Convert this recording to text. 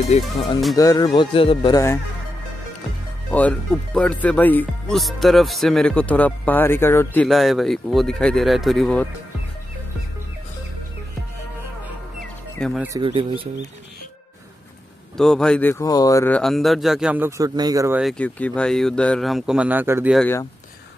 देखो अंदर बहुत ज़्यादा बड़ा है और ऊपर से भाई उस तरफ से मेरे को थोड़ा पहाड़ी का जो टीला है भाई वो दिखाई दे रहा है थोड़ी बहुत। ये हमारा सिक्योरिटी भाई साहब। तो भाई देखो, और अंदर जाके हम लोग शूट नहीं करवाए क्योंकि भाई उधर हमको मना कर दिया गया।